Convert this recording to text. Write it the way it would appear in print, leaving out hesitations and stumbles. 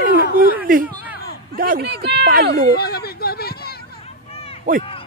Tengok boleh. Garu kepala. Oi.